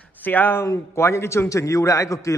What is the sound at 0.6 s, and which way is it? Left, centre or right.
A man's voice, left.